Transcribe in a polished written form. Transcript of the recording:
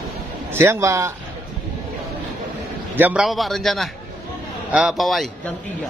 Siang, Pak. Jam berapa, Pak, rencana pawai? Jam 3.